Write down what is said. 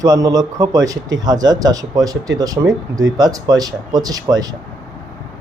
54,65,465.25 পয়সা, 25 পয়সা।